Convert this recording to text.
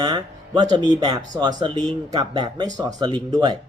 ว่าจะมีแบบสอดสลิงกับแบบไม่สอดสลิงด้วย